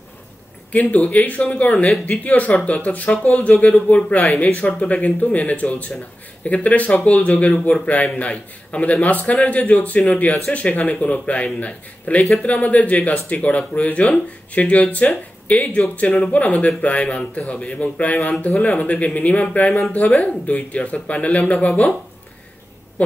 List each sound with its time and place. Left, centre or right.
0.7 s a man's voice: left
23.0 s a man's voice: left